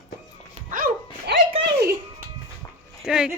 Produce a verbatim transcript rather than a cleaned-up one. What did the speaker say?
आऊ, ए काय? काय?